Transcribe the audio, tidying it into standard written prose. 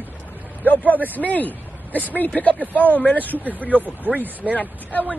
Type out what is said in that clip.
Yo, bro, this me. This me. Pick up your phone, man. Let's shoot this video for Greece, man. I'm telling